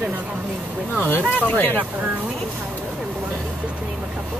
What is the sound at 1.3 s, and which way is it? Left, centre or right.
Speech, left.